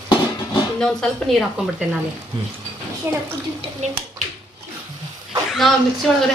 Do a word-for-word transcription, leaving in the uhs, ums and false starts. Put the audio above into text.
ಇನ್ನೊಂದು ಸ್ವಲ್ಪ ನೀರು ಹಾಕೊಂಡ್ಬಿಡ್ತೇನೆ ನಾನು. ನಾವು ಮಿಕ್ಸಿ ಒಳಗಡೆ.